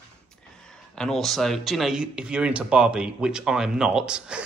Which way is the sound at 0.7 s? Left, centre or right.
Centre.